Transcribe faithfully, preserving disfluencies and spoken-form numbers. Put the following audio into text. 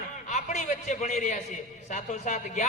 આપણી વચ્ચે ભણી રહ્યા છે. સાથોસાથ.